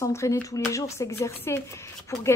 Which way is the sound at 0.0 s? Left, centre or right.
Centre.